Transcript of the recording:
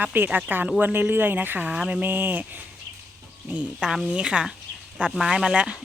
อัปเดตอาการอ้วนเรื่อยๆนะคะแม่ๆนี่ตามนี้ค่ะ ตัดไม้มาแล้ว